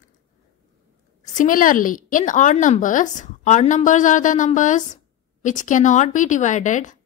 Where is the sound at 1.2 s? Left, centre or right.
Left.